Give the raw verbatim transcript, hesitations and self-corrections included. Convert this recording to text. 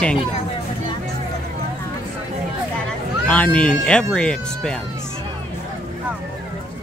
Kingdom. I mean, every expense.